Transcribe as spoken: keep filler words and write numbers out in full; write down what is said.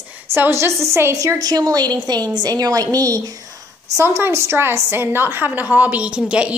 So I was just to say, if you're accumulating things and you're like me, sometimes stress and not having a hobby can get you.